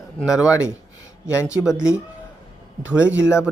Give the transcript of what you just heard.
नरवाडे यांची बदली धुळे जिल्हा.